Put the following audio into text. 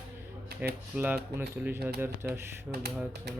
1,39,400 ভাগ।